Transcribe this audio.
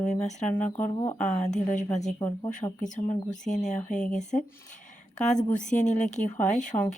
রুই মাছ রান্না করব আর ঢেঁড়স ভাজি করব। সব কিছু আমার গুছিয়ে নেওয়া হয়ে গেছে। কাজ গুছিয়ে নিলে কি হয়, সংসার।